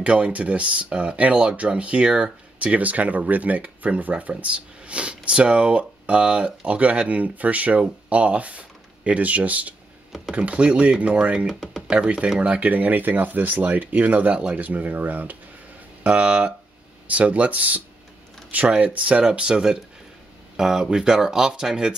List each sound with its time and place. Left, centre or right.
0.0 s speech: right
11.4 s speech: centre
12.0 s speech: right
14.7 s speech: right
16.0 s speech: right